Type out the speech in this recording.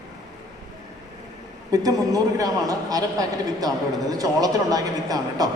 വിത്ത് 300 ഗ്രാമാണ്. അര പാക്കറ്റ് വിത്താണ് ഇടുന്നത്. ഇത് ചോളത്തിലുണ്ടാക്കിയ വിത്താണ് കേട്ടോ.